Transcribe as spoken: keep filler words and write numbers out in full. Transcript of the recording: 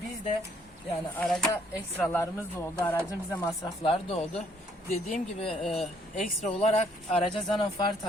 Biz de yani araca ekstralarımız da oldu. Aracın bize masrafları da oldu. Dediğim gibi e, ekstra olarak araca xenon far.